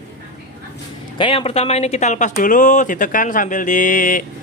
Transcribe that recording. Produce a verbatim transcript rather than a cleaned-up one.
Oke, yang pertama ini kita lepas dulu, ditekan sambil di.